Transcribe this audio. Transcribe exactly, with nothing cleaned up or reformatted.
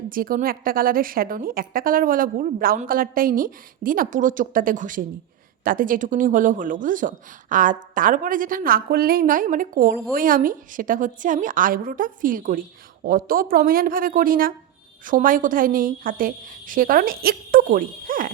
যে কোনো একটা কালারের শ্যাডো নিই, একটা কালার বলা ভুল, ব্রাউন কালারটাই নিই, দিই না পুরো চোখটাতে ঘষে নিই, তাতে যেটুকুনি হলো হলো, বুঝেছো? আর তারপরে যেটা না করলেই নয়, মানে করবোই আমি, সেটা হচ্ছে আমি আইব্রোটা ফিল করি। অত প্রমিনেন্টভাবে করি না, সময় কোথায় নেই হাতে, সে কারণে একটু করি, হ্যাঁ।